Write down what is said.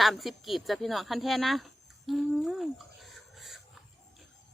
30 กีบจ้ะพี่น้อง คันแทนา